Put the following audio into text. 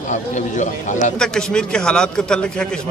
आपके अभी जो हालात तक कश्मीर के हालात का ताल्लुक है, कश्मीर।